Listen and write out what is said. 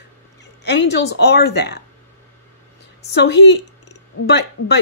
Angels are that. So but